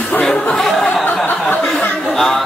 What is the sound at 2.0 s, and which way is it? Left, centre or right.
Music, centre.